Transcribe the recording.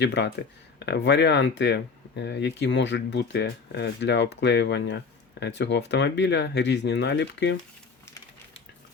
Підібрати. Варіанти, які можуть бути для обклеювання цього автомобіля, різні наліпки.